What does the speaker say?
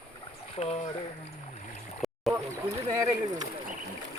പുല്ല് നേരെ ഇങ്ങോട്ട്.